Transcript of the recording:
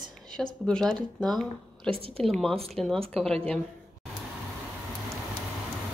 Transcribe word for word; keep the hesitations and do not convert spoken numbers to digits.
Сейчас буду жарить на растительном масле на сковороде.